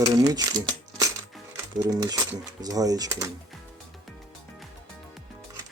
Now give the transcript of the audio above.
Перемички з гаєчками.